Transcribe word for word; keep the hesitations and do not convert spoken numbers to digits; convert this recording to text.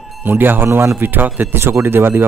ମୁଣ୍ଡିଆ ହନୁମାନ ପୀଠ, ତେତିଶ କୋଟି ଦେବାଦେବୀ।